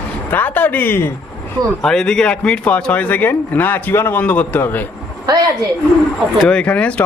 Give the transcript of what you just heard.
তাড়াতাড়ি। আর এদিকে 1 minute 6 second. না, চিবানো বন্ধ করতে হবে। হয়ে গেছে। তো এখানে।